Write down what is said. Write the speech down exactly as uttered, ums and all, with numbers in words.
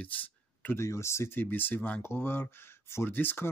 To the your city, B C, Vancouver. For this car.